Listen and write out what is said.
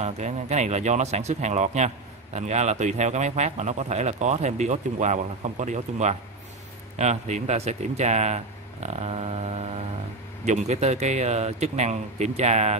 Cái này là do nó sản xuất hàng loạt nha, thành ra là tùy theo cái máy phát mà nó có thể là có thêm diode trung hòa hoặc là không có diode trung hòa. Thì chúng ta sẽ kiểm tra dùng cái chức năng kiểm tra.